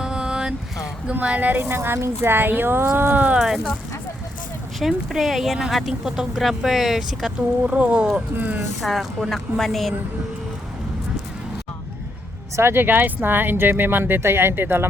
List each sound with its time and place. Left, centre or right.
0.0 s a sound: centre
1.1 s speech: right
1.6 s speech: right
3.3 s speech: centre
4.8 s speech: centre
7.7 s speech: centre
8.8 s speech: centre
12.5 s speech: right